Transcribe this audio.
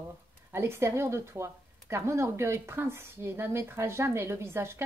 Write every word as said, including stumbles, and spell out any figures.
à l'extérieur de toi, car mon orgueil princier n'admettra jamais le visage